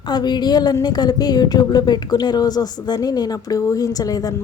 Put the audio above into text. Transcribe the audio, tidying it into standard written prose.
ఆ వీడియోలన్నీ కలిపి యూట్యూబ్లో పెట్టుకునే రోజు వస్తుందని నేను అప్పుడు ఊహించలేదన్నమాట.